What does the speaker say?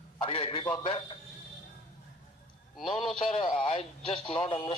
Are you agree about that? No, sir. I just not understand.